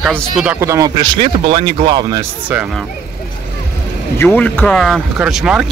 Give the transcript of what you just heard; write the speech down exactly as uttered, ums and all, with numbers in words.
Оказывается, туда, куда мы пришли, это была не главная сцена. Юлька, короче, Марки.